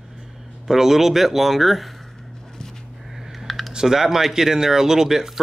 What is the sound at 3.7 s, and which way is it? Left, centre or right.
Speech, centre.